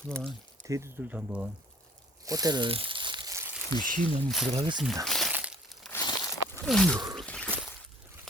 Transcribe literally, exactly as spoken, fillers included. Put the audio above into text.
한번 대두들도 한번 꽃대를 유심히 한번 보도록 하겠습니다. 어휴.